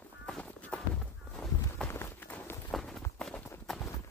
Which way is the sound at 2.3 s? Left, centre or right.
Left.